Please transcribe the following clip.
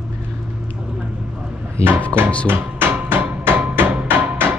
I w końcu.